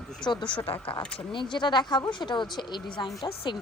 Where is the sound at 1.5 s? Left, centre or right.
Left.